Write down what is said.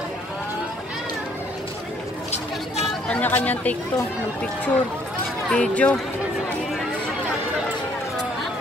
Kanya-kanyang take to ng picture, video.